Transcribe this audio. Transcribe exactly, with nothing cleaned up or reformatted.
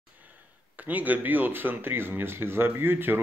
Книга «Биоцентризм», если забьете.